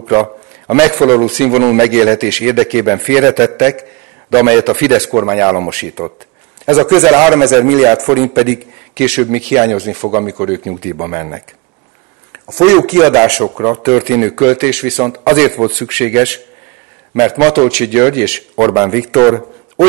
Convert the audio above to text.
A megfelelő színvonalú megélhetés érdekében félretettek, de amelyet a Fidesz kormány államosított. Ez a közel 3000 milliárd forint pedig később még hiányozni fog, amikor ők nyugdíjba mennek. A folyó kiadásokra történő költés viszont azért volt szükséges, mert Matolcsy György és Orbán Viktor